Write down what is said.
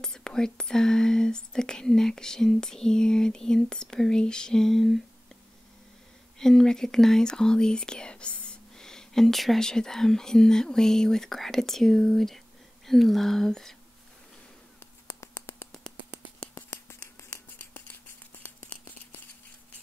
Supports us, the connections here, the inspiration, and recognize all these gifts and treasure them in that way with gratitude and love.